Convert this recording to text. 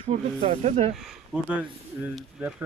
Vurduk zaten de. Burada deprem.